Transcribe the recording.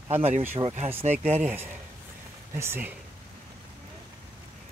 I'm not even sure what kind of snake that is. Let's see.